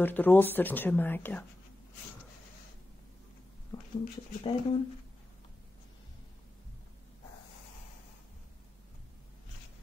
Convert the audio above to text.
Roostertje maken. Nog eentje erbij doen.